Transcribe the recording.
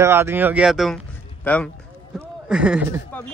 आदमी हो गया तुम तब।